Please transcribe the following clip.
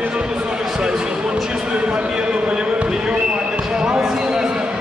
Минуту 47 секунд. Чистую победу болевым приемом одержал.